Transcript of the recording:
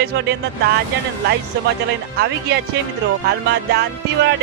ડેમના તાજા અને લાઈવ સમાચાર લઈને આવી ગયા છે મિત્રો. હાલમાં દાંતીવાડા.